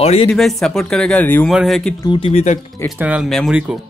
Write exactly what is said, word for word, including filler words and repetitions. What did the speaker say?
और ये device support करेगा, र्यूमर है कि to T B तक एक्सटर्नल मेमोरी को।